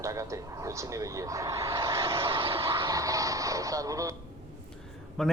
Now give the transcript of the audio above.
ঢাকাতে, বুঝছেন ভাইয়া? তারপরে। মানে।